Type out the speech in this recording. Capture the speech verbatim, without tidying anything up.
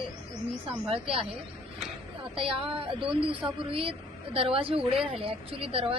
मी सांभाळते आहे. आता या दोन दिवसापूर्वी दरवाजे उघडे राहिले. ॲक्च्युली दरवाजे.